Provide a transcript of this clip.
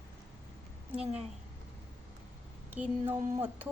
ยังไง กินนมหมดถ้